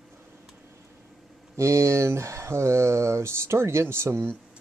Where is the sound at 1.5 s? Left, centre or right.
Right.